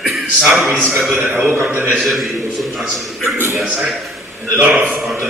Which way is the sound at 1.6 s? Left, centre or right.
Right.